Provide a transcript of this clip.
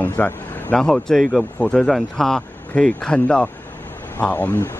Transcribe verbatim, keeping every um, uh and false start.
站。然后这个火车站，它可以看到啊，我们。